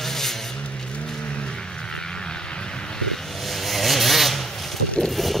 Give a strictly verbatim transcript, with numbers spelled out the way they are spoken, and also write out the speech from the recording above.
(no speech)